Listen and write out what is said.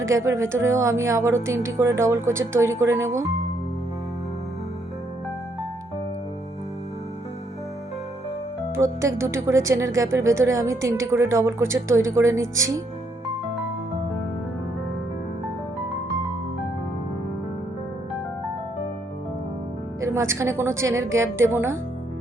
গ্যাপের ভেতরেও আমি আবারও তিনটি করে ডবল ক্রোচেট তৈরি করে নেব। প্রত্যেক দুটি করে চেনের গ্যাপের ভেতরে আমি তিনটি করে ডবল ক্রোচেট তৈরি করে নিচ্ছি। এর মাঝখানে কোনো চেনের গ্যাপ দেব না।